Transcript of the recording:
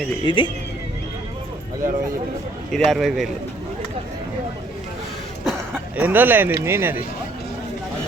ఇది 60,000. ఎన్ని రోజులు అయింది నేను అది?